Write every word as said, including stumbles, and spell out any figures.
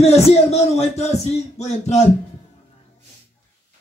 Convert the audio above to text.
Me decía, hermano, voy a entrar, sí, voy a entrar.